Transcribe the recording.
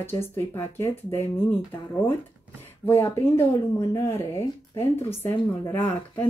Acestui pachet de mini tarot. Voi aprinde o lumânare pentru semnul Rac, pentru